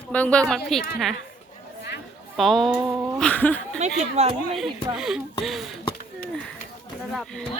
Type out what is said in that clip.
ເບິ່ງ ເບິ່ງໝາກພິກຫະ ປໍ ไม่ผิดหวัง ไม่ผิดหวัง ระดับนี้.